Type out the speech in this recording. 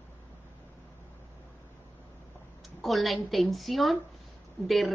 Con la intención de